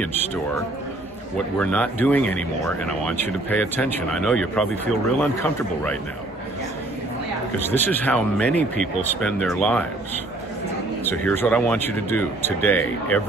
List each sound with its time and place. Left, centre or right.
1.6 s speech: centre
7.5 s speech: centre
11.1 s speech: centre